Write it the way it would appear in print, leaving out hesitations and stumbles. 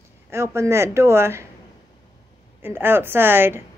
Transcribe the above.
I opened that door, and outside